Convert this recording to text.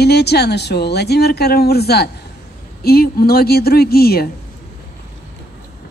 Лилия Чанышева, Владимир Кара-Мурза и многие другие.